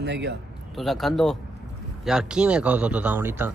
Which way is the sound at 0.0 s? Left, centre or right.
Right.